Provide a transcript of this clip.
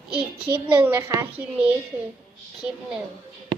อีกคลิปหนึ่งนะคะ คลิปนี้คือคลิปหนึ่ง